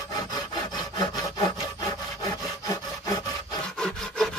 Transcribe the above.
(no speech)